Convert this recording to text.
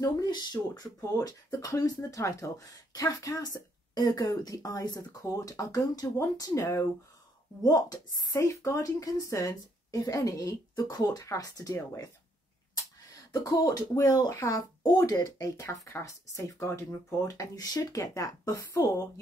Normally a short report, the clues in the title. Cafcass, ergo the eyes of the court, are going to want to know what safeguarding concerns, if any, the court has to deal with. The court will have ordered a Cafcass safeguarding report, and you should get that before you